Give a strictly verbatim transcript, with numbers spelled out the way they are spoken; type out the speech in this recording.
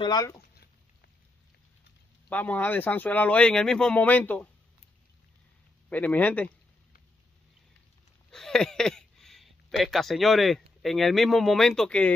Desanzuelarlo. Vamos a desanzuelarlo ahí en el mismo momento. Miren, mi gente. Pesca, señores, en el mismo momento que